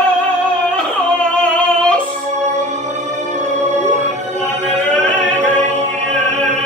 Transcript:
Pourquoi me réveiller?